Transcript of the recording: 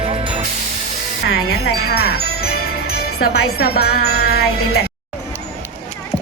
งั้นเลยค่ะ สบายสบาย relax.